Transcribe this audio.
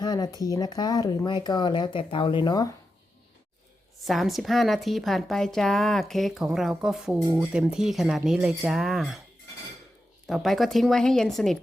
5 นาทีนะคะ หรือไม่ก็แล้วแต่เตาเลยเนาะ35 นาทีผ่านไปจ้า เค้กของเราก็ฟูเต็มที่ขนาดนี้เลยจ้า ต่อไปก็ทิ้งไว้ให้เย็นสนิท